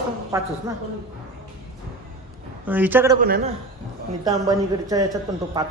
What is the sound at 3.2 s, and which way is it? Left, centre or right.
Speech, right.